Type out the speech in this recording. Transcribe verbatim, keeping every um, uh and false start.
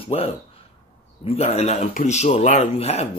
Well. You got, and I'm pretty sure a lot of you have one.